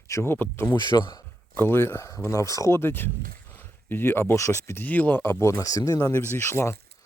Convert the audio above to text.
Чого? Тому що коли вона всходить, її або щось під'їло, або насінина не взійшла.